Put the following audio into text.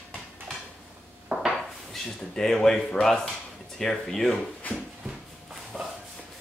It's just a day away for us. It's here for you. But